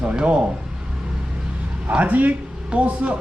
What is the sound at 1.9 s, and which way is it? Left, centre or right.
Speech, right.